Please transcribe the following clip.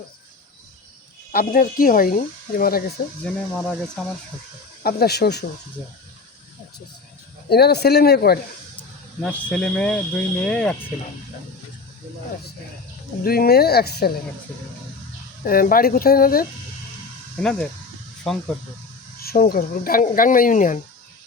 আপনার কি হয়নি যে মারা গেছে? জেনে মারা গেছে আমার শ্বশুর। আপনার শ্বশুর? জি। আচ্ছা। এনারা ছেলে মেয়ে কয়টা? না, ছেলে মেয়ে দুই মেয়ে এক ছেলে। আচ্ছা, দুই মেয়ে এক ছেলে। এক ছেলে। বাড়ি কোথায় এনাদের? এনাদের শঙ্করপুর। শঙ্করপুর, গাংনা ইউনিয়ন।